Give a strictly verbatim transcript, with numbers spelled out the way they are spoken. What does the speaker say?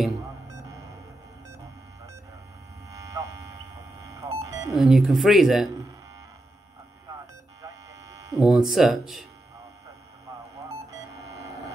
And you can freeze it or search.